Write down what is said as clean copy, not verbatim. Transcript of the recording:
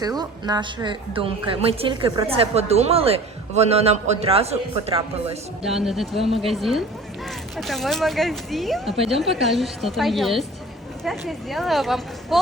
Силу нашої думки. Ми тільки про це подумали, воно нам одразу потрапилось. Диана, это твой магазин? Это мой магазин. А пойдем покажешь, что там Пойдем. Есть. Сейчас я сделаю вам.